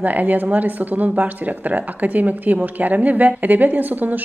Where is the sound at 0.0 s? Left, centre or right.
Right.